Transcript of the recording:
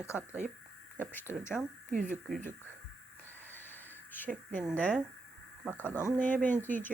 Katlayıp yapıştıracağım. Yüzük yüzük şeklinde. Bakalım neye benzeyecek.